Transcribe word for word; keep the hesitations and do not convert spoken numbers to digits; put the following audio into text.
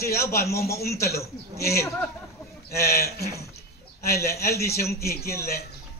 Ya ban mo mo um talo ye eh ai le L D C um ki ki le.